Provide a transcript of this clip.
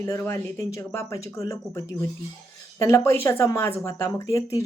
वाले त्यांच्या बापाची लखोपती होती, त्यांना पैशाचा माज होता. मग ते 31.